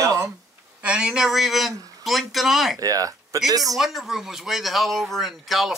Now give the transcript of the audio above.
Him, and he never even blinked an eye. Yeah, but even Wonderbroom was way the hell over in California.